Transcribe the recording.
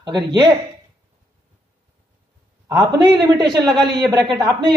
अगर ये आपने ही लिमिटेशन लगा ली, ये ब्रैकेट आपने ही।